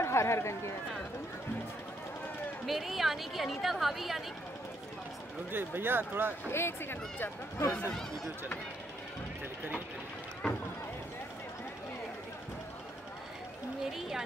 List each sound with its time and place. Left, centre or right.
0.0 s speech: left
2.6 s a woman's voice: centre
5.5 s speech: right
6.5 s speech: left
13.8 s a woman's voice: centre